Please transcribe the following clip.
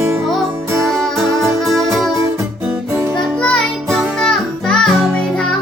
อกหัก ก็เลยจมน้ำตาไว้ทาง